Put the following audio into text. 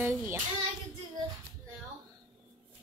And yeah. And I can do this now.